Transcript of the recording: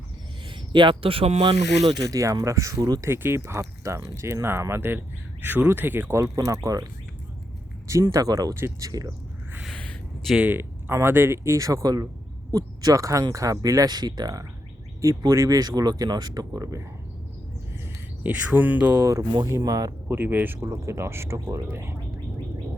এই আত্মসম্মানগুলো যদি আমরা শুরু থেকেই ভাবতাম যে না, আমাদের শুরু থেকে কল্পনা করা, চিন্তা করা উচিত ছিল যে আমাদের এই সকল উচ্চ আকাঙ্ক্ষা, বিলাসিতা এই পরিবেশগুলোকে নষ্ট করবে, এই সুন্দর মহিমার পরিবেশগুলোকে নষ্ট করবে।